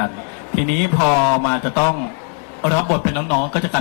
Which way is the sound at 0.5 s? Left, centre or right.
Left.